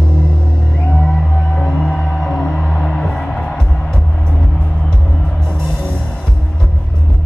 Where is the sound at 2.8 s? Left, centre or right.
Centre.